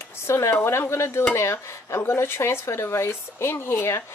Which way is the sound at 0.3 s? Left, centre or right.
Left.